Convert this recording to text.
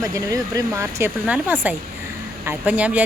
ജനുവരി, ഫെബ്രുവരി, March, April 4 മാസമായി. ഇപ്പം ഞാൻ വിചാരിച്ചു.